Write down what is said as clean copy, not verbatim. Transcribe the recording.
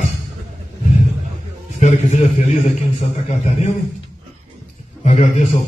Espero que seja feliz aqui em Santa Catarina. Agradeço ao